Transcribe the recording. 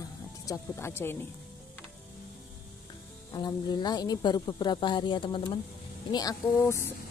Dicabut aja ini. Alhamdulillah ini baru beberapa hari ya teman-teman. Ini aku